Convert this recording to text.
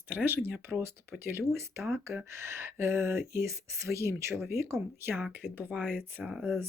Спостереження, просто поділюсь так із своїм чоловіком, як відбувається.